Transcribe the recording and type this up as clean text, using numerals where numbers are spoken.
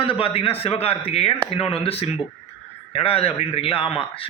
வந்து பார்த்தீங்கன்னா சிவகார்த்திகேயன், இன்னொன்று வந்து சிம்பு. என்னடா அது அப்படின்றீங்களா? ஆமாம்,